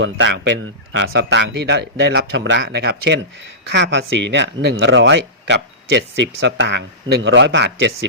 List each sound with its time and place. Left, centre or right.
0.0 s speech: right